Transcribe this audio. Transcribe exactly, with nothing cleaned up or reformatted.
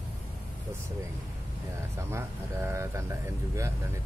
First ring. Ya, sama ada tanda N juga dan itu.